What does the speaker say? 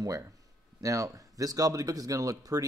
Now, this Gobbledegook is going to look pretty